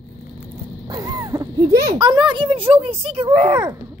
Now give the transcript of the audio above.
He did. I'm not even joking. Secret rare.